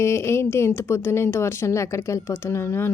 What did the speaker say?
ఏంటి ఇంత పొద్దున్నే ఇంత వర్షంలో ఎక్కడికి వెళ్ళిపోతున్నాను?